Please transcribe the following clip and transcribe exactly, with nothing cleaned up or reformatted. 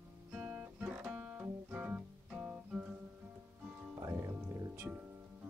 I am there too.